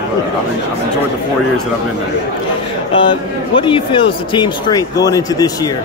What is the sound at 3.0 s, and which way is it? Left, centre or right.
Speech, centre.